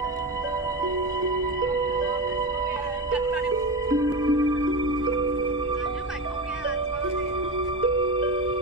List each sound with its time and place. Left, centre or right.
1.6 s music: centre
3.1 s music: centre
7.8 s music: centre